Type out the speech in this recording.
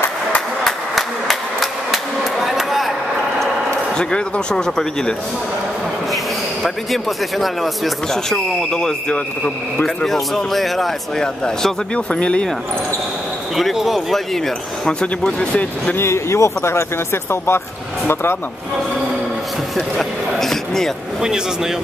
Же говорит о том, что вы уже победили. Победим после финального свистка. За счет чего вам удалось сделать такой быстрый гол? Комбинационная игра и своя отдача. Кто забил, фамилия, имя? Куликов Владимир. Он сегодня будет висеть, вернее, его фотографии на всех столбах в Отрадном. Нет. Мы не зазнаем.